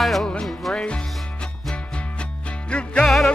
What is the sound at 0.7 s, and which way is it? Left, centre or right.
Music, left.